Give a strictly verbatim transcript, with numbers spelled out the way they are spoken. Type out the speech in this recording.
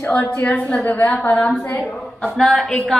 और चेयर्स लगे हुए हैं, आप आराम से अपना एक।